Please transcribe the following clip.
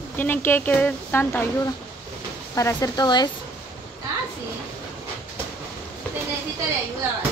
Tienen que querer tanta ayuda para hacer todo eso. Ah, sí. Se necesita de ayuda.